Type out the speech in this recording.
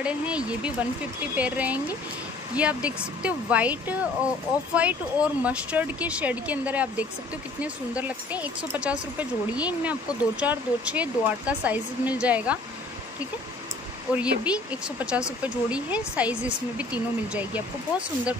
हैं, ये भी 150 पेयर रहेंगे। ये आप देख सकते हो white, off white और मस्टर्ड के शेड के अंदर है, आप देख सकते हो कितने सुंदर लगते हैं। 150 रुपये जोड़ी है, इनमें आपको 2 4 2 6 2 8 का साइज़ मिल जाएगा, ठीक है। और ये भी 150 रुपये जोड़ी है, साइज़ इसमें भी तीनों मिल जाएगी आपको। बहुत सुंदर।